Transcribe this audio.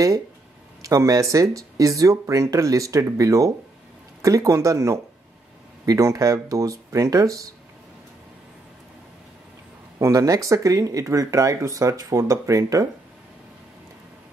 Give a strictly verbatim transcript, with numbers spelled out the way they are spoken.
A message, is your printer listed below? Click on the no. We don't have those printers. On the next screen, it will try to search for the printer.